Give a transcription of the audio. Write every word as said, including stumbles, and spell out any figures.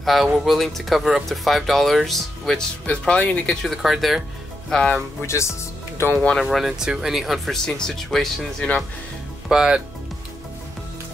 Uh, we're willing to cover up to five dollars, which is probably gonna get you the card there. Um, we just don't wanna run into any unforeseen situations, you know. But